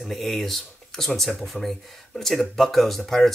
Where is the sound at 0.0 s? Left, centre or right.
Centre.